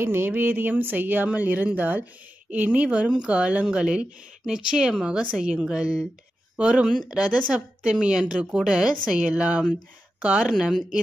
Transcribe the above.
நைவேத்தியம் செய்யாமல் இருந்தால் இனி வரும் காலங்களில் நிச்சயமாக செய்யுங்கள். வரும் ரதசப்தமி அன்று கூட செய்யலாம். காரணம்,